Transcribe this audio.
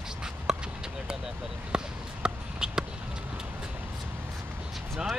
Been there, done that, buddy. 9.